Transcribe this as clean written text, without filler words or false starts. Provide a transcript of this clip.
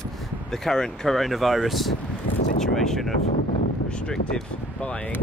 The current coronavirus situation of restrictive buying.